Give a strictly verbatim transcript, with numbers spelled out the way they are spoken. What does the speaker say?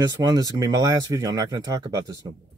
This one, this is gonna be my last video. I'm not gonna talk about this no more.